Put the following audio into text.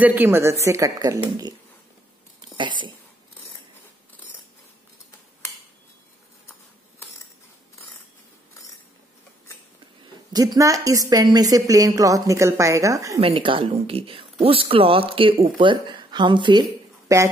की मदद से कट कर लेंगे ऐसे। जितना इस पेन में से प्लेन क्लॉथ निकल पाएगा मैं निकाल लूंगी। उस क्लॉथ के ऊपर हम फिर पैच।